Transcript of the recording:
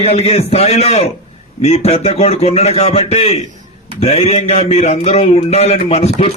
గలిగే స్థాయిలో నీ పెద్ద కొడుకు ఉన్నాడు కాబట్టి ధైర్యంగా మీరందరూ ఉండాలని మనస్ఫూర్తి.